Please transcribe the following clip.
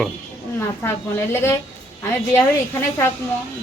না, থাকবো না, এর লেগে আমি বিয়ে হয়ে এখানেই থাকবো।